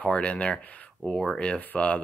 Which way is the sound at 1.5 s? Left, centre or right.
Left.